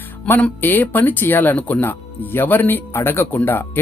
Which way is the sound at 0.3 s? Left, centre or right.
Left.